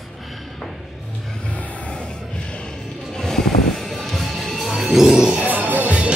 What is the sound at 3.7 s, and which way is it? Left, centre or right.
Music, centre.